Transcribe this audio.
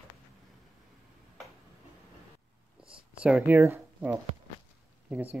So here, well, you can see.